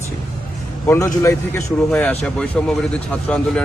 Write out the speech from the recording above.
15 জুলাই থেকে শুরু হয়ে আসা বৈষম্য বিরোধী ছাত্র আন্দোলনের।